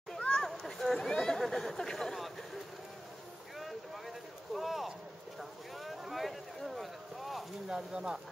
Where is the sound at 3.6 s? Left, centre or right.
Centre.